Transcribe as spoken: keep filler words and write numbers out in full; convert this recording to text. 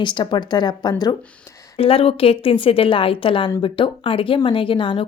ಇಷ್ಟಪಡ್ತಾರೆ ಅಪ್ಪಂದರು. ಎಲ್ಲರಿಗೂ ಕೇಕ್ ತಿನ್ಸಿದ್ದೆಲ್ಲ ಆಯ್ತಲ್ಲ ಅಂದ್ಬಿಟ್ಟು ಅಡುಗೆ ಮನೆಗೆ ನಾನು.